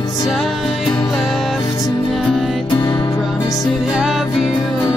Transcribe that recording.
Time left tonight, promise to have you.